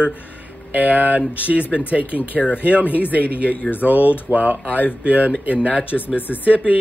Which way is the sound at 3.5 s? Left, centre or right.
Left.